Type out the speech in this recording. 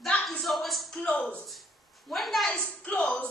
That is always closed. When that is closed,